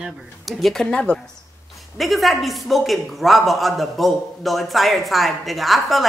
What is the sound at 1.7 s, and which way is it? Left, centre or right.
Speech, centre.